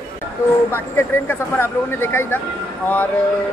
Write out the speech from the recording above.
तो बाकी का ट्रेन का सफ़र आप लोगों ने देखा ही था और।